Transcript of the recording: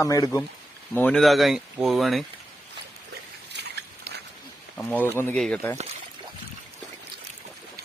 സമയമെടുക്കും. മോന് ഇതാ പോവുകയാണ്. അമ്മക്കൊക്കെ ഒന്ന് കേക്കട്ടെ.